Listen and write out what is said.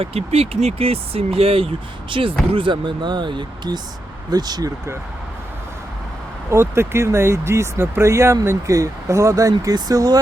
І пікніки з сім'єю чи з друзями на якісь вечірки. От такий в неї дійсно приємненький, гладенький силует.